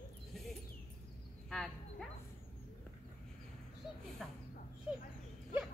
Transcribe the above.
Aga. Sheep is. Sheep. Yeah.